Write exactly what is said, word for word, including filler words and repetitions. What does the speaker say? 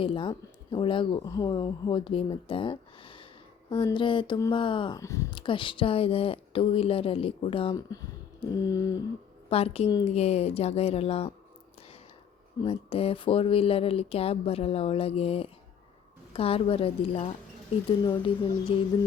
ಇಲ್ಲ, ಒಳಗೆ ಹೋದ್ವಿ. ಮತ್ತು ಅಂದರೆ ತುಂಬ ಕಷ್ಟ ಇದೆ ಟೂ ವೀಲರಲ್ಲಿ ಕೂಡ. ಪಾರ್ಕಿಂಗ್ಗೆ ಜಾಗ ಇರಲ್ಲ, ಮತ್ತು ಫೋರ್ ವೀಲರಲ್ಲಿ ಕ್ಯಾಬ್ ಬರಲ್ಲ ಒಳಗೆ, ಕಾರ್ ಬರೋದಿಲ್ಲ. ಇದು ನೋಡಿ ನನಗೆ ಇದು.